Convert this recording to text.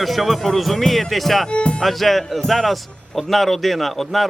Що ви порозумієтеся, адже зараз одна родина, одна.